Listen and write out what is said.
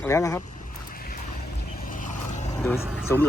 แล้วนะครับ ดูซุ้ม